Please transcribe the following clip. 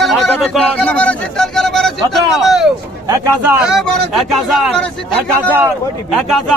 আর কতক্ষণ? কত? 1000, 1000, 1000, 1000।